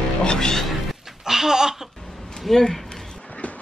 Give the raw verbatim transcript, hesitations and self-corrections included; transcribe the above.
Oh, shit. Ah! Here.